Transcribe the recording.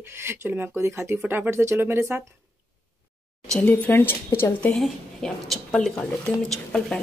चलो मैं आपको दिखाती हूँ फटाफट से, चलो मेरे साथ। चलिए फ्रेंड छत पे चलते हैं, यहाँ पे चप्पल निकाल लेते हैं, मैं चप्पल पहन।